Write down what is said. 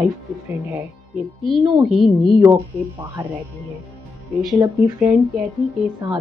Life different है। ये तीनों ही न्यूयॉर्क के बाहर रहती हैं। रेशल अपनी फ्रेंड कैथी के साथ।